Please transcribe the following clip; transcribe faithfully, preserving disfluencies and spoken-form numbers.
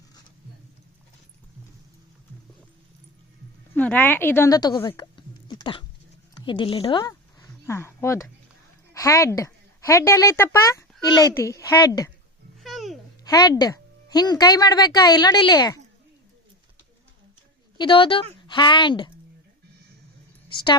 ರಾ ಇದೊಂದು ತಗೋಬೇಕು. ಇತ್ತ ಇದಿಲ್ಲಿಡು. ಹಾಂ, ಓದು. ಹೆಡ್. ಹೆಡ್ ಎಲ್ಲೈತಪ್ಪ? ಇಲ್ಲೈತಿ. Head, head. ಹಿಂಗೆ ಕೈ ಮಾಡ್ಬೇಕಾ? ಇಲ್ಲ ನೋಡಿಲ್ಲಿ. ಇದು ಓದು. ಹ್ಯಾಂಡ್.